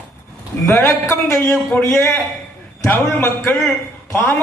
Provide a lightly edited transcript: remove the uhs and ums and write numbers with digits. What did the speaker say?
விளக்கம் தெரியக்கூடிய தமிழ் மக்கள்.